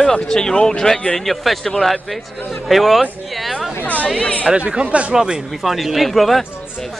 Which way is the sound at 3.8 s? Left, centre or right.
Left.